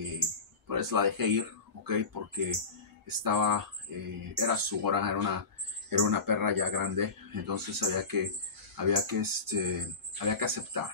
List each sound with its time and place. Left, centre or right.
0.7 s speech: right